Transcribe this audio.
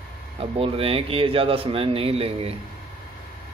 अब बोल रहे हैं कि ये ज़्यादा समय नहीं लेंगे।